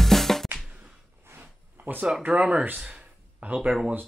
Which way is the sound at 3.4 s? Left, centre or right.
Right.